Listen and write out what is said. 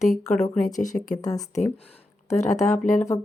ते कडक होण्याची शक्यता असते. तर आता आपल्याला फक्त.